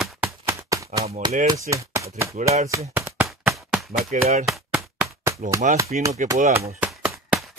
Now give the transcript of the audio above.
a molerse, a triturarse. Va a quedar lo más fino que podamos.